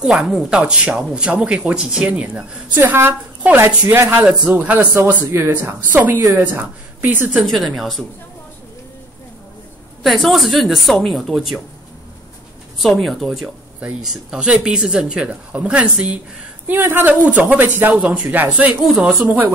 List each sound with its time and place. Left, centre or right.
0.0 s speech: centre
2.7 s speech: right
7.3 s speech: centre
10.0 s speech: centre
12.7 s speech: centre
16.6 s speech: right
18.7 s speech: centre
19.1 s speech: right